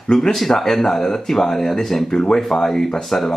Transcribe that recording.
Luminosità e andare ad attivare ad esempio il wifi, passare alla